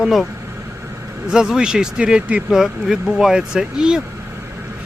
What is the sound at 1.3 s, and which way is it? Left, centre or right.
Speech, centre.